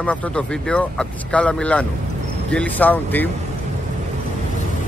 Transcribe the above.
Αυτό το βίντεο από τη Σκάλα Μιλάνου. Gilly Sound Team.